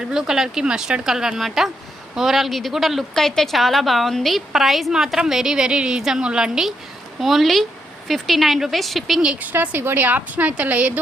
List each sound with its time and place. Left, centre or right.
0.0 s a woman's voice: centre
9.2 s a woman's voice: centre